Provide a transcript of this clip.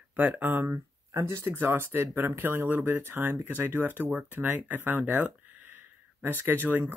But I'm just exhausted, but I'm killing a little bit of time because I do have to work tonight. I found out my scheduling